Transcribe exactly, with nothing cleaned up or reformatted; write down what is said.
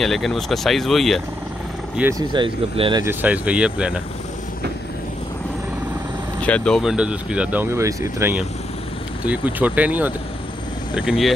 है, लेकिन उसका साइज़ वही है। ये इसी साइज़ का प्लेन है जिस साइज़ का ये प्लेन है। शायद दो विंडोज़ उसकी ज़्यादा होंगी, बस इतना ही है। तो ये कोई छोटे नहीं होते, लेकिन ये।